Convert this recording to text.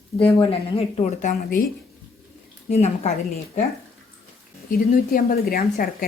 ഇതേപോലെ തന്നെ അങ്ങ് ഇട്ട് കൊടുത്താൽ മതി. ഇനി നമുക്കതിലേക്ക് 250 ഗ്രാം ശർക്കര.